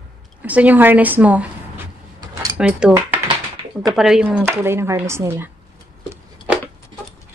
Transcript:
Saan yung harness mo? Ito. Magkapareho yung kulay ng harness nila.